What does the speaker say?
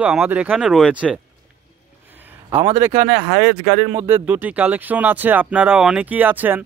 আমাদের এখানে রয়েছে। আমাদের এখানে হায়েজ গাড়ির মধ্যে দুটি কালেকশন আছে। আপনারা অনেকেই আছেন।